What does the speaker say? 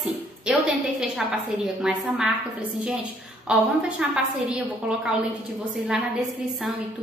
Eu tentei fechar a parceria com essa marca, eu falei assim, gente, ó, vamos fechar uma parceria, eu vou colocar o link de vocês lá na descrição e tudo.